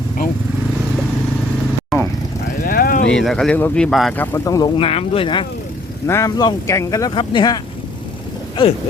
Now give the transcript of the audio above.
เอา ไปแล้ว นี่แหละเขาเรียกรถวิบากครับ มันต้องลงน้ำด้วยนะ น้ำล่องแก่งกันแล้วครับเนี่ยฮะ เออ